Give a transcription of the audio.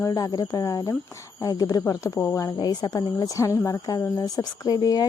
നിങ്ങളുടെ ആഗ്രഹപ്രകാരം ഗബ്രി പുറത്ത് പോവുകയാണ് ഗൈസ്. അപ്പം നിങ്ങൾ ചാനൽ മറക്കാതെ ഒന്ന് സബ്സ്ക്രൈബ് ചെയ്യുക.